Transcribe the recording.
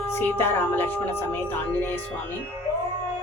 Sitarama Lakshmana Sametha Anjaneya Swamy.